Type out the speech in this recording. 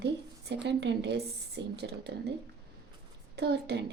Second 10 days ఏం జరుగుతుంది? Third 10.